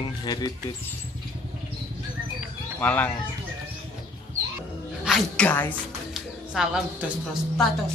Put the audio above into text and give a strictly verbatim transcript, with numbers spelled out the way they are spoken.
Heritage Malang. Hai guys, salam dos prostatos.